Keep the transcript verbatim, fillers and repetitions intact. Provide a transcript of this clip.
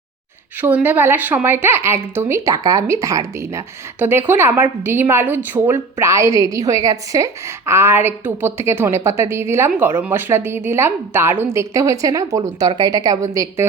সন্ধেবেলার সময়টা একদমই টাকা আমি ধার দিই না। তো দেখুন আমার ডিম আলু ঝোল প্রায় রেডি হয়ে গেছে। আর একটু উপর থেকে ধনেপাতা দিয়ে দিলাম, গরম মশলা দিয়ে দিলাম। দারুণ দেখতে হয়েছে না বলুন? তরকারিটা কেমন দেখতে?